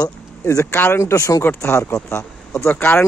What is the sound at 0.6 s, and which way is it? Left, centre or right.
Speech, left.